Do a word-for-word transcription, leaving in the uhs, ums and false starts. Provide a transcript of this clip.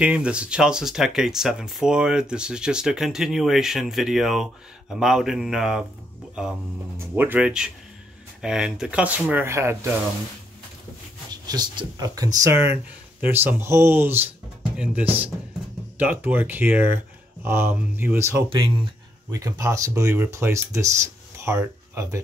Team, this is Chelsea's Tech eight seven four. This is just a continuation video. I'm out in uh, um, Woodridge, and the customer had um, just a concern. There's some holes in this ductwork here. Um, he was hoping we can possibly replace this part of it.